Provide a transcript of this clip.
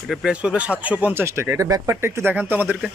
এটা প্রাইস পড়বে 750 টাকা। এটা ব্যাকপার্টটা একটু দেখান তো আমাদেরকে।